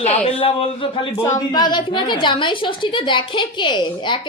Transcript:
লাভের লাভ হলো তো খালি বৌদি। চম্পা কাকিমাকে জামাই ষষ্ঠীতে দেখে কে? এক।